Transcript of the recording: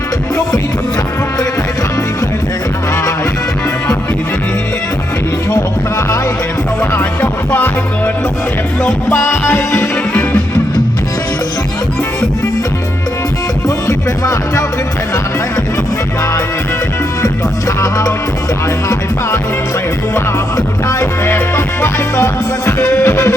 ทุกปีชุ่มฉ่ำผมเคยไถทำที่เคยแทงได้แต่มาปีนี้กลับมีโชคร้ายเหตุเพราะว่าเจ้าควายเกิดล้มเจ็บลงไป ผมคิดไปว่าเช้าขึ้นไปนาไถให้สมใจ ตอนเช้าเจ้าควายหายไป ไม่รู้ว่าผู้ใดแอบต้องควายตอนกลางคืน